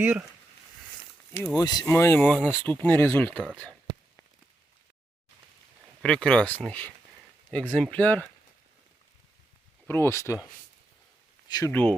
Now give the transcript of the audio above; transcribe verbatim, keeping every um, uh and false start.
І ось маємо наступний результат. Прекрасний екземпляр. Просто чудово.